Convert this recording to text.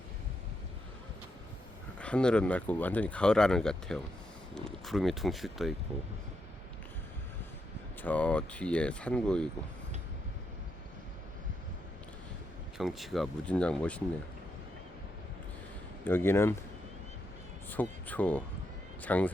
하늘은 맑고 완전히 가을 하늘 같아요. 구름이 둥실 떠 있고 저 뒤에 산 보이고 경치가 무진장 멋있네요. 여기는 속초.